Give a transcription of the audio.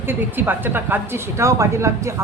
দেখছি বাচ্চাটা কাঁদছে, সেটাও বাজে লাগছে।